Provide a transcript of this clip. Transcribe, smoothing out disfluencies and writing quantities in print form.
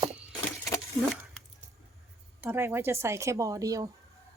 เนาะ ตอนแรกว่าจะใส่แค่บ่อเดียว